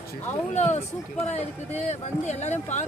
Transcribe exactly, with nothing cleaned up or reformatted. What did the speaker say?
அவ்வளோ சூப்பராக இருக்குது. வந்து எல்லாரும் பார்க்க.